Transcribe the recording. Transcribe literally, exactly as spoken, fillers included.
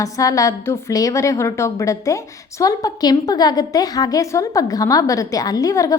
ಮಸಾಲದ್ದು ಫ್ಲೇವರೇ ಹೊರಟೋಗ್ಬಿಡುತ್ತೆ. ಸ್ವಲ್ಪ ಕೆಂಪಗಾಗುತ್ತೆ, ಹಾಗೆ ಸ್ವಲ್ಪ ಘಮ ಬರುತ್ತೆ. ಅಲ್ಲಿವರೆಗೆ.